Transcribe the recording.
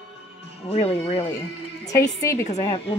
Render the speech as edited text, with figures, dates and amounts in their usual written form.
Really, really tasty because I have all